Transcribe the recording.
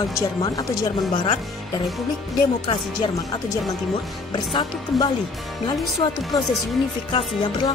Jerman atau Jerman Barat dan Republik Demokrasi Jerman atau Jerman Timur bersatu kembali melalui suatu proses unifikasi yang berlangsung.